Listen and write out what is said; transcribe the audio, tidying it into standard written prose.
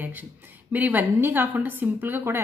Reaction. మీరు ఇవన్నీ కాకుండా సింపుల్గా కూడా.